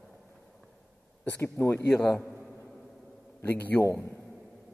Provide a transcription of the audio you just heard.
Es gibt nur ihre Legion.